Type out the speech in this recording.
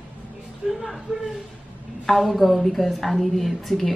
I would go because I needed to get